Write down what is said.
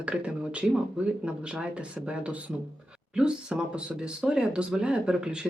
Закритими очима ви наближаєте себе до сну. Плюс сама по собі історія дозволяє переключити.